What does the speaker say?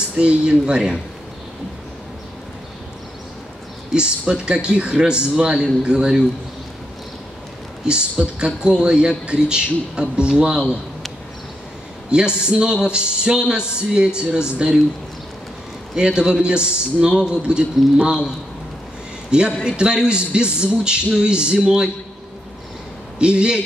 Января. Из-под каких развалин говорю, из-под какого я кричу обвала. Я снова все на свете раздарю, этого мне снова будет мало. Я притворюсь беззвучную зимой, и